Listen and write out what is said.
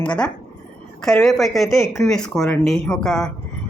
కదా. కరివేపాకు అయితే ఎక్కువ వేసుకోవాలండి. ఒక